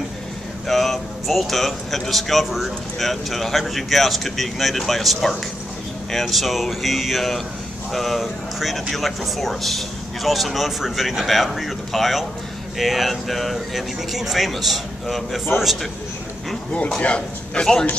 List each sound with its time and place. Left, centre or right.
0.7 s speech: centre
16.9 s a man's voice: left